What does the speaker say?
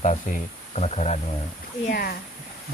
Orientasi kenegaraannya. Iya.